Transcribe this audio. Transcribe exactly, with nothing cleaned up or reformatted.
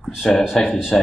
Safety.